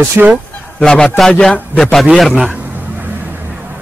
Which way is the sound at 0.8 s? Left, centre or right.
Centre.